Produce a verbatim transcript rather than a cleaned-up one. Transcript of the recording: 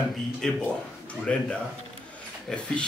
Be able to render efficient.